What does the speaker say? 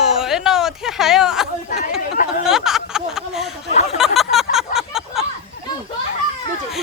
No thiaj hais os.